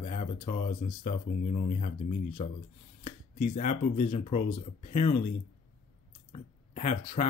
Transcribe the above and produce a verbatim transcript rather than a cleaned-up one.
Avatars and stuff, and we don't even have to meet each other. These Apple Vision Pros apparently have traveled.